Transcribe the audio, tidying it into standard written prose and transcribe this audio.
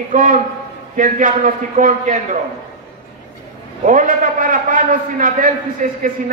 Και διαγνωστικών κέντρων. Όλα τα παραπάνω, συναδέλφισες και συνάδελφοι,